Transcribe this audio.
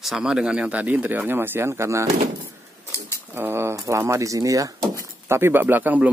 Sama dengan yang tadi interiornya Mas Ian, karena lama di sini ya. Tapi bak belakang belum.